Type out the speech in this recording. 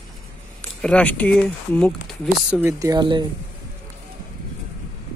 राष्ट्रीय मुक्त विश्वविद्यालय।